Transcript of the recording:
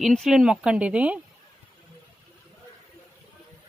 Insulin మొక్క అండి ఇది.